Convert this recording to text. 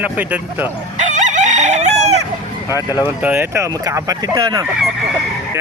Na po edad ito? Ah, 2 taon. Ito, magkakapatid to, ano?